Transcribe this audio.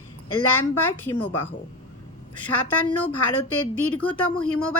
Lambert হিমবাহ। 57, ভারতের দীর্ঘতম হিমবাহ।